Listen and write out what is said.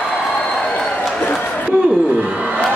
Ooh.